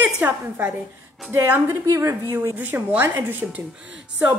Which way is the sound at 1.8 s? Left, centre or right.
Right.